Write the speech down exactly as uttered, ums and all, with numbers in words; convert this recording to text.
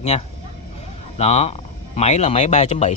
Nha. Đó, máy là máy ba chấm bảy.